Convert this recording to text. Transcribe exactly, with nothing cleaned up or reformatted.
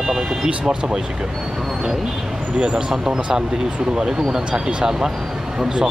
तपाईँको बिस वर्ष भइसक्यो। है। दुई हजार सन्ताउन्न सालदेखि सुरु गरेको, उनासाठी सालमा।